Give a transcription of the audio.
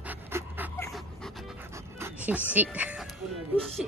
必死。必死。